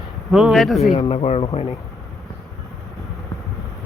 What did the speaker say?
আইতাছি। রান্না করানো হয়নি।